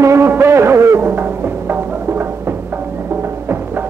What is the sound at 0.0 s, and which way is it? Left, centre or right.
Music, right.